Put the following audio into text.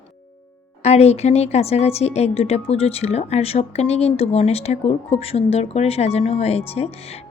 আর এইখানে কাছাকাছি এক দুটা পুজো ছিল, আর সবখানে কিন্তু গণেশ ঠাকুর খুব সুন্দর করে সাজানো হয়েছে।